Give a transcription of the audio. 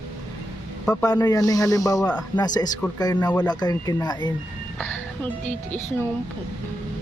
Paano yan, Ning, halimbawa nasa school kayo na wala kayong kinain? Magtitiis naman po.